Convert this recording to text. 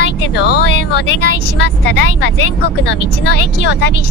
アイテム応援お願いします。ただいま全国の道の駅を旅し